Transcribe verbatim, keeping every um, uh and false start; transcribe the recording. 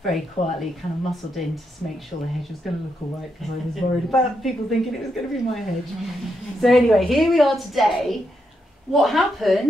Very quietly kind of muscled in to make sure the hedge was going to look all right, because I was worried about people thinking it was going to be my hedge. So anyway, here we are today. What happened?